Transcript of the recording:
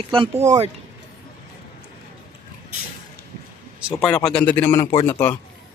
Caticlan Port. So parang napakaganda din naman ng port na to.